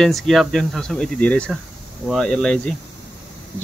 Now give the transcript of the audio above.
Gap देख्न सक्छौँ, यति धेरै छ। वा यसलाई चाहिँ।